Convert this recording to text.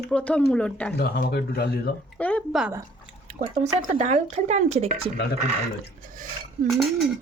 প্রথম মূলোর ডাল। দাও, আমাকে একটু ডাল দিয়ে দাও। এ বাবা, কত মশাই একটা ডাল খালি টানছে দেখছি। ডালটা খুব ভালো হয়েছে। হুম।